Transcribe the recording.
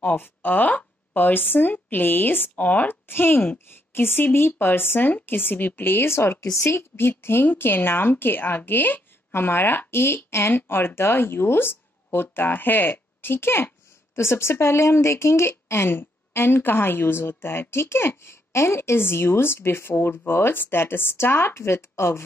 of a person, place और thing. किसी भी पर्सन, किसी भी प्लेस और किसी भी थिंग के नाम के आगे हमारा ए, एन और the use होता है। ठीक है, तो सबसे पहले हम देखेंगे एन। एन कहाँ यूज होता है। ठीक है, N is used before words that start with a